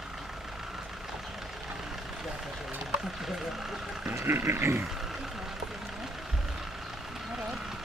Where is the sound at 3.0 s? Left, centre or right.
Centre.